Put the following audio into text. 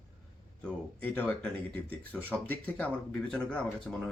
তো এটাও একটা নেগেটিভ দিক। সো সব দিক থেকে আমার বিবেচনা করে আমার কাছে মনে